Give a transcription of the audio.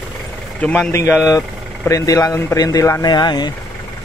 Cuman tinggal perintilan-perintilannya ae.